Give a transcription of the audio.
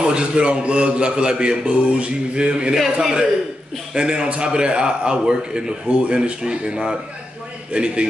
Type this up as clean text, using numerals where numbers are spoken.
I'm gonna just put on gloves because I feel like being bougie, you feel me? And then on top of that, I work in the food industry and not anything.